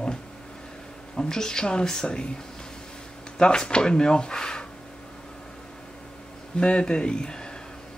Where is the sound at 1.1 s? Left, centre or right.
Centre.